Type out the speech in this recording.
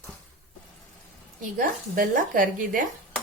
ಈಗ ಬೆಲ್ಲ ಕರಗಿದೆ.